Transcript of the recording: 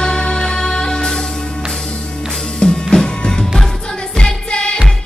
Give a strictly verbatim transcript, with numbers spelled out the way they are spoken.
Porzucone serce.